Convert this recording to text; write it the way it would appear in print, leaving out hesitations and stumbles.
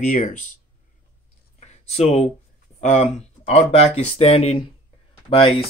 Years. So Outback is standing by his